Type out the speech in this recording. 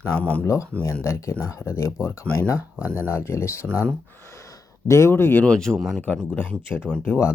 నామంలో మీ అందరికీ నా హృదయపూర్వకమైన వందనాలు చెల్లిస్తున్నాను. దేవుడు ఈరోజు మనకు అనుగ్రహించేటువంటి